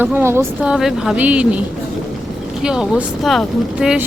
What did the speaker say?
এরকম অবস্থা হবে ভাবিনি, কি অবস্থা ঘুরতে।